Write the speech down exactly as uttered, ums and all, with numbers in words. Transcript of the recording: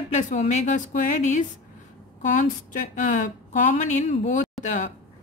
Plus omega squared is constant, uh, common in both uh,